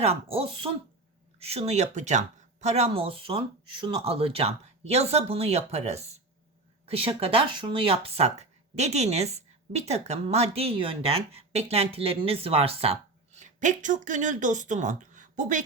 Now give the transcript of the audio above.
Param olsun şunu yapacağım. Param olsun şunu alacağım. Yaza bunu yaparız. Kışa kadar şunu yapsak dediğiniz bir takım maddi yönden beklentileriniz varsa, pek çok gönül dostumun bu